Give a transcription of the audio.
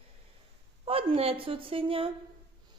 Одне цуценя.